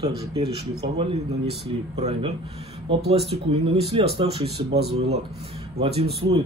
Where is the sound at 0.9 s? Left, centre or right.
Right.